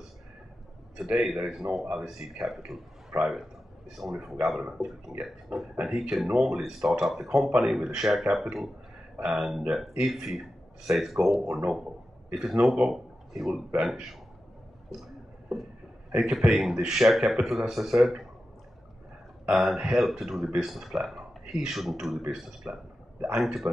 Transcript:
Today there is no other seed capital private. It's only from government you can get. And he can normally start up the company with the share capital, and if he says go or no go. If it's no go, he will vanish. He can pay in the share capital, as I said, and help to do the business plan. He shouldn't do the business plan. The entrepreneur.